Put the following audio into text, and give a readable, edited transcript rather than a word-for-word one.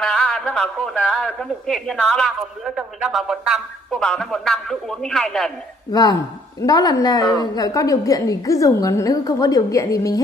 Nó bảo cô là nó mua thêm cho nó 3 hộp nữa, xong rồi nó bảo một năm, cô bảo nó một năm cứ uống 2 lần. Vâng, đó là có điều kiện thì cứ dùng, còn nếu không có điều kiện thì mình.